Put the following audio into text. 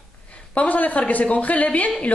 Vamos a dejar que se congele bien y lo